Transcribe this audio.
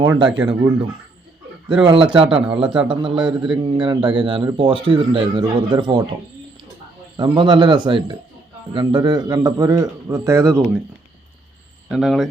ഉണ്ടാക്കിയാണ് വീണ്ടും. ഇതൊരു വെള്ളച്ചാട്ടമാണ്. വെള്ളച്ചാട്ടം എന്നുള്ള ഒരു ഇതിലിങ്ങനെ ഉണ്ടാക്കിയ ഞാനൊരു പോസ്റ്റ് ചെയ്തിട്ടുണ്ടായിരുന്നു, ഒരു വെറുതെ ഒരു ഫോട്ടോ. സംഭവം നല്ല രസമായിട്ട് കണ്ടപ്പോൾ ഒരു പ്രത്യേകത തോന്നി. കണ്ടങ്ങൾ.